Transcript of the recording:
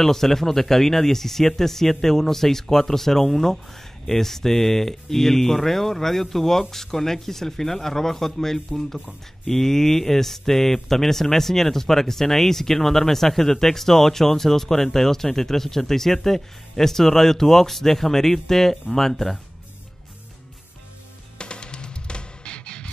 Los teléfonos de cabina 17 716401. Y el correo radio2box con X al final, @hotmail.com. Y también es el Messenger, entonces para que estén ahí, si quieren mandar mensajes de texto, 811-242-3387. Esto es Radio 2 Box, déjame herirte, Mantra.